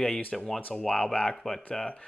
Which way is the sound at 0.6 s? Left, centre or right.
Left.